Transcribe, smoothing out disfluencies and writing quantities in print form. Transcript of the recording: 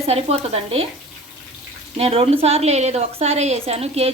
సరిపోతుందండి. నేను 2 సార్లు వేయలేదు, ఒకసారే వేసాను. కేజీ.